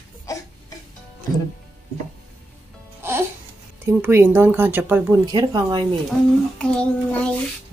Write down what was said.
Thingpui in dawn khan chapal bun kher kha ngai mi? Ngai.